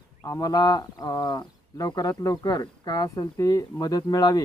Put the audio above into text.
आम्हाला लवकरात लवकर काय असेल ती मदत मिळावी.